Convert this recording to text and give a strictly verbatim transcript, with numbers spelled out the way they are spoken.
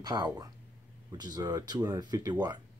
Power, which is a two hundred fifty watt.